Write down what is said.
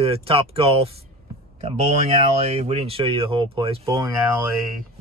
The Topgolf, got bowling alley. We didn't show you the whole place. Bowling alley.